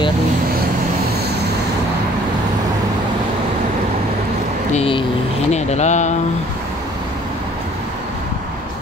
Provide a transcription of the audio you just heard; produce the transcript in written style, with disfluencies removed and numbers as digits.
Nih, ini adalah.